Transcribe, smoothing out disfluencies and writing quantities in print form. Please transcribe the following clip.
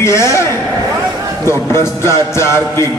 है तो भ्रष्टाचार की।